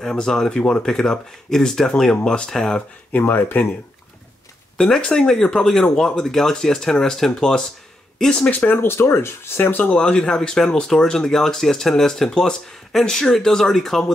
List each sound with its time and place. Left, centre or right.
0.0 s speech: centre
3.1 s speech: left
5.0 s speech: centre
8.5 s speech: left
9.9 s speech: centre